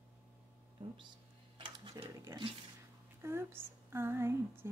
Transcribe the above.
Oops, I did it again. Oops, I did.